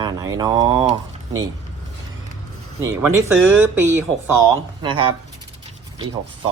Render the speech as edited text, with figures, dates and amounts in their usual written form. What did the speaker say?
ไหนเนาะนี่ วันที่ซื้อปี 62 นะครับ ปี